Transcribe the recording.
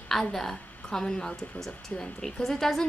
other common multiples of 2 and 3, because it doesn't